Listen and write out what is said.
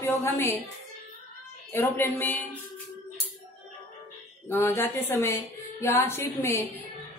उपयोग हमें एरोप्लेन में जाते समय या शिप में।